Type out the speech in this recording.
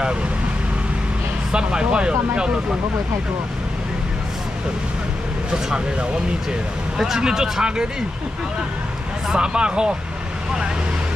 300块有人要的吗？会不会太多？足差的啦，我米济啦，你真的足差的你，300块。